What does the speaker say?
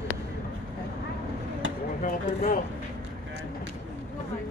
Go and help him out.